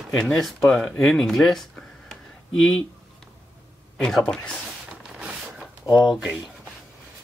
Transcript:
En inglés y en japonés. Ok.